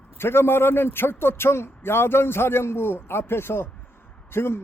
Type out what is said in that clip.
제가 말하는 철도청 야전사령부 앞에서 지금